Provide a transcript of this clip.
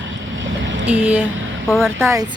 І повертається.